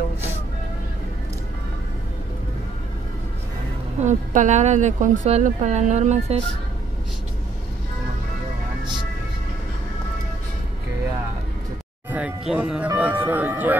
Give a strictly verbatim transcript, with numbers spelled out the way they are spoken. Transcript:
Palabras de consuelo para Norma Cero. Aquí nosotros ya.